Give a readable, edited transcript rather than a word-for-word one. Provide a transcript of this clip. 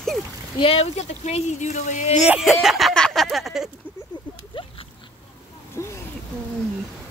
Yeah, we got the crazy dude over here. Yeah.